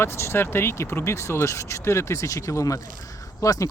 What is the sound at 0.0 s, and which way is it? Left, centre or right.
Speech, left.